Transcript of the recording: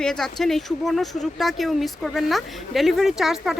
পেয়ে যাচ্ছেন। এই সুবর্ণ সুযোগটা কেউ মিস করবেন না। ডেলিভারি চার্জ পাঠা।